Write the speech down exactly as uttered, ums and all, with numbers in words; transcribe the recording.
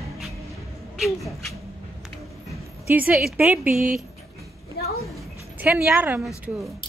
Diese. Diese ist Baby. No. Zehn Jahre musst du.